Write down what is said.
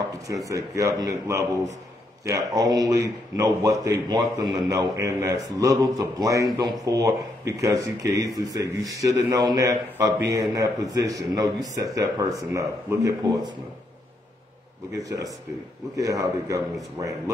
Incompetence at government levels that only know what they want them to know, and that's little to blame them for, because you can easily say you should have known that by being in that position. No, you set that person up. Look at Portsmouth. Look at Chesapeake. Look at how the government's ran.